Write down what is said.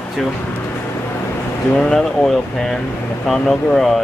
To doing another oil pan in the condo garage.